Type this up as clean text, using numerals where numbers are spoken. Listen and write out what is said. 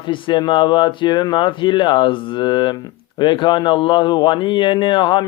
Fis-semavati ve ma fil arz. Ve kana Allahu ganiyen.